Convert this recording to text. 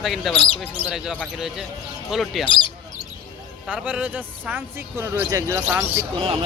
কিনতে পারেন। খুবই সুন্দর এক জোড়া পাখি রয়েছে হলুদ টিয়া। তারপরে রয়েছে সানসিক কোনো রয়েছে এক জোড়া সানসিক কোনো, আমরা।